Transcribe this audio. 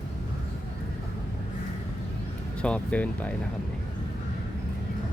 ชอบเดินไปนะครับนี่